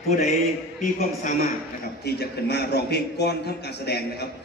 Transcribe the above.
ผู้ใดมีความสามารถนะครับ ที่จะขึ้นมาร้องเพลงก่อนทำการแสดงนะครับ